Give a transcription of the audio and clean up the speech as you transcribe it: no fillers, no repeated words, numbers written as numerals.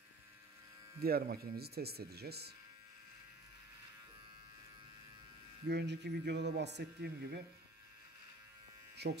Diğer makinemizi test edeceğiz. Bir önceki videoda da bahsettiğim gibi çok